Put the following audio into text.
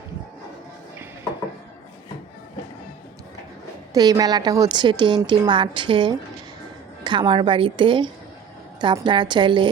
তো এই মেলাটা হচ্ছে টিএনটি মাঠে, খামার বাড়িতে। তা আপনারা চাইলে।